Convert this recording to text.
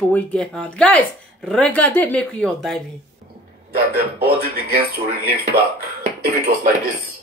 Wey get hand. Guys, regardez, make we all dive in. That the body begins to relieve back. If it was like this.